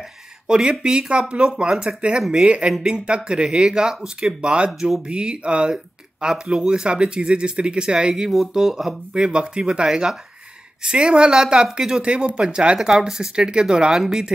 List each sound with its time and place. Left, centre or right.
0.5 s speech: centre
9.1 s speech: centre